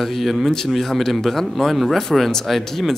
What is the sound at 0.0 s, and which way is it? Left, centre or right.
Speech, centre.